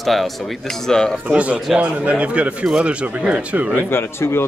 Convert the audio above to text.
Style. So this is a four-wheel chassis. One, and then you've got a few others over here too, right? We've got a two-wheel